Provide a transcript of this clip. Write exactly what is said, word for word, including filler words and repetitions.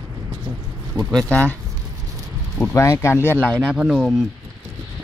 อุดไว้ซะ อุดไว้การเลือดไหลนะพ่อหนุ่ม